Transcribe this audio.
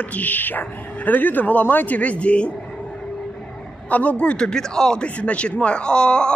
Это где-то вы ломаете весь день. I'm not going to beat all this, значит, my.